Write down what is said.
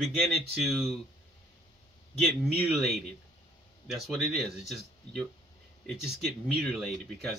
Beginning to get mutilated. That's what it is. It just get mutilated because